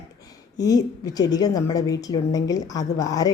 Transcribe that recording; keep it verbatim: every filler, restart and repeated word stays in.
ഈ ചെടികൾ നമ്മുടെ വീട്ടിലുണ്ടെങ്കിൽ അത് വാര.